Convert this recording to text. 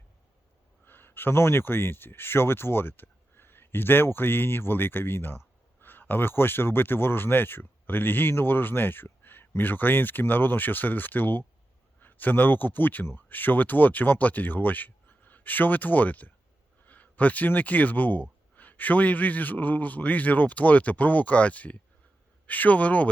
Шановні українці, що ви творите? Йде в Україні велика війна. А ви хочете робити ворожнечу, релігійну ворожнечу між українським народом ще серед в тилу? Це на руку Путіну. Що ви творите? Чи вам платять гроші? Що ви творите? Працівники СБУ, що ви різні творите провокації? Що ви робите?